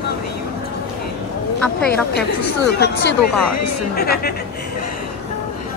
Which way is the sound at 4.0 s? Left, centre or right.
Left.